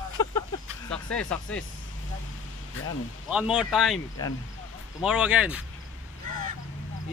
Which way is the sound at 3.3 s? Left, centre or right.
Centre.